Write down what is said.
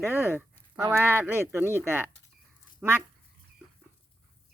เด้อเพราะว่าเลขตัวนี้ก็ มัก